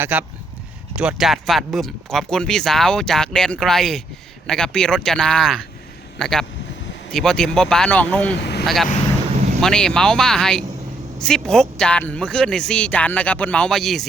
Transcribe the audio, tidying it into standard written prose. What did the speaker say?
นะครับ จวดจาดฟาดบึ้มขอบคุณพี่สาวจากแดนไกลนะครับ พี่รจนา นะครับ ที่พ่อถิ่มบ่ป้าน้องนุ่งนะครับ มื่อนี้เหมามาให้16 จานเมื่อคืนนี่4 จานนะครับเพิ่นเหมามา